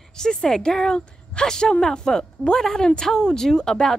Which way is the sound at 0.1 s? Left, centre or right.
Centre.